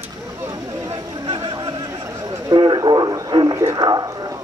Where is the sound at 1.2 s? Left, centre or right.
Right.